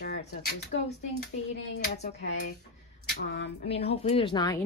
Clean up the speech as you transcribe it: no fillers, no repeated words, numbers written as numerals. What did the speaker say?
So if there's ghosting, fading, that's okay. I mean, hopefully there's not, you